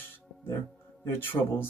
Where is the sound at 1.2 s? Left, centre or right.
Left.